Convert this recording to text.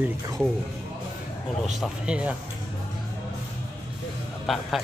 Really cool. All the stuff here. A backpack.